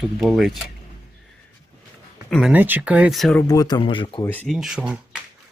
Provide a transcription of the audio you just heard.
Тут болить. Мене чекає ця робота, може, когось іншого.